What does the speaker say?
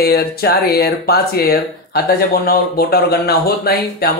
Air, 4 air, 5 air, हाताच्या बोटावर गणना होत नाही, त्यामुळे.